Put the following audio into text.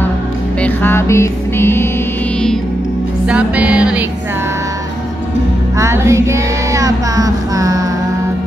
בך בפנים? ספר לי קצת על רגעי הפחד.